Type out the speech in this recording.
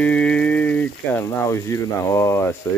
Canal Giro na Roça.